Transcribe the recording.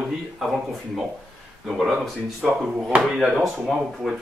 Avant le confinement. Donc voilà, donc c'est une histoire que vous revoyez la danse, au moins vous pourrez.